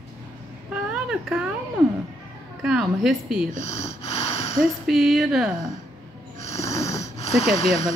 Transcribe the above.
Para, calma. Calma, respira. Respira. Você quer ver a